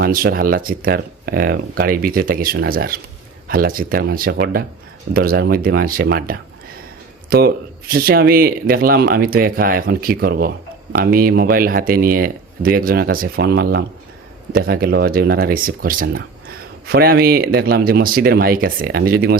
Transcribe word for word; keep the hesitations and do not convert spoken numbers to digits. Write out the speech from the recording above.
মানুষের হাল্লা চিৎকার গাড়ির ভিতরে থেকে শোনা যার, হাল্লা চিৎকার মানুষে করডা, দরজার মধ্যে মানুষে মারডা। তো শেষে আমি দেখলাম আমি তো একা, এখন কি করব। আমি মোবাইল হাতে নিয়ে দু একজনের কাছে ফোন মারলাম, দেখা গেল যে ওনারা রিসিভ করছেন না। পরে আমি দেখলাম যে মসজিদের মাইক আছে, আমি যদি।